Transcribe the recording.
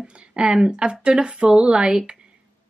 I've done a full like